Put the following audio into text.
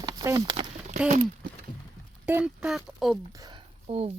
10. 10. 10 pack of.